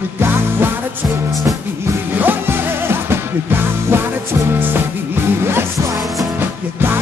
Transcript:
You got what it takes to be. Oh yeah, you got what it takes to be. That's right. You got.